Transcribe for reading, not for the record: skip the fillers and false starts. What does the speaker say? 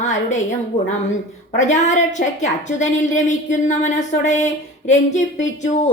രുടെയും ഗുണം. പ്രജാരക്ഷയ്ക്ക് അച്യുതനിൽ രമിക്കുന്ന മനസ്സോടെ രഞ്ജിപ്പിച്ചു.